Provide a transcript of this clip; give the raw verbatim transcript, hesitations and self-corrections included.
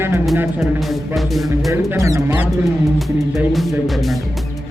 ದಿನಾಚರಣೆಯ ಶುಭಾಶಯಗಳನ್ನು ಹೇಳುತ್ತಾ ನನ್ನ ಮಾತುಗಳನ್ನು ಮುಗಿಸ್ತೀನಿ. ಜೈ ಹಿಂದ್, ಜೈ ಕರ್ನಾಟಕ.